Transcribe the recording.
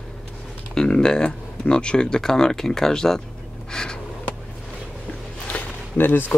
In there, not sure if the camera can catch that. Then it's got